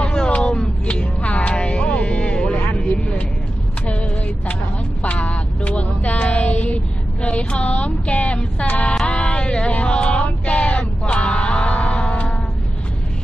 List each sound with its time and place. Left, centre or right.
0.0 s a sound: left
0.3 s music: left
2.5 s vehicle: left
5.1 s vehicle: left
8.5 s music: left
9.1 s a sound: left